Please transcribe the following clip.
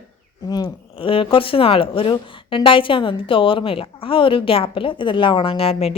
കുറച്ച് നാൾ, ഒരു രണ്ടാഴ്ചയാണെന്ന് എനിക്ക് ഓർമ്മയില്ല, ആ ഒരു ഗ്യാപ്പിൽ ഇതെല്ലാം ഉണങ്ങാൻ വേണ്ടി.